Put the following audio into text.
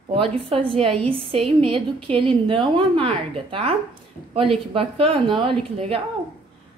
Pode fazer aí sem medo que ele não amarga, tá? Olha que bacana, olha que legal.